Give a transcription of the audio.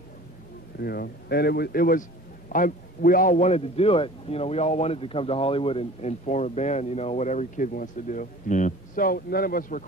You know, and we all wanted to do it. You know, we all wanted to come to Hollywood and form a band, you know, what every kid wants to do. Yeah. So none of us were